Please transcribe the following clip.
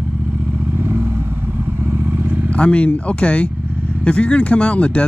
I mean, okay, if you're going to come out in the desert,